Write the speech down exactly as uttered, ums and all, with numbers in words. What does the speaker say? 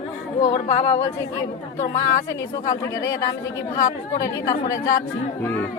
ওর বাবা বলছে কি, তোর মা আসেনি সকাল থেকে রে। তা আমি যে কি ভাত করে নি, তারপরে যাচ্ছি। হুম।